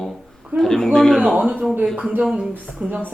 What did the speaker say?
그럼 다리 몽댕이를 그거는 어느 정도의 긍정.